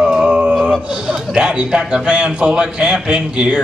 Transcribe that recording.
Daddy packed a van full of camping gear.